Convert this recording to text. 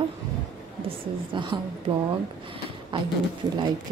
This is the blog. I hope you like.